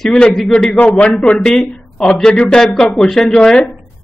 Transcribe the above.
Civil executive का 120 objective type का question जो है।